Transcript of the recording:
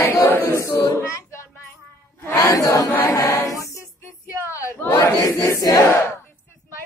I go to school. Hands on my hands. Hands on my hands. What is this here? What is this here? This is my